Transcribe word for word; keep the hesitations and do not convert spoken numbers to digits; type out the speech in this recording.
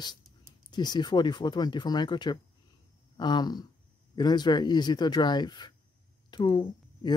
T C forty-four twenty from Microchip. Um, you know, it's very easy to drive two, you